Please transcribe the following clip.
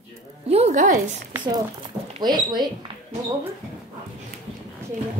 Yo, guys. So, wait, wait. Move over. Okay, yeah.